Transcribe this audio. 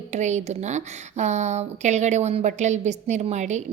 ಇಟ್ಟರೆ ಇದನ್ನು ಕೆಳಗಡೆ ಒಂದು ಬಟ್ಲಲ್ಲಿ ಬಿಸಿನೀರು ಮಾಡಿ.